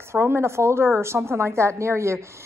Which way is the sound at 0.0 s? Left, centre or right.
Right.